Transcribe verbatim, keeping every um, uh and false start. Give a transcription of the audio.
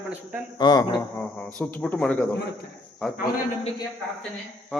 ಬಳಸ್ಬಿಟ್ಟು ಅಲ್ಲಿ ಹಾಂ ಹಾಂ ಹಾಂ ಹಾಂ ಸುತ್ತಬಿಟ್ಟು ಮಡಗೋದು. ಮಡಗ್ತಾರೆ. ಅವರ ನಂಬಿಕೆ, ಪ್ರಾರ್ಥನೆ.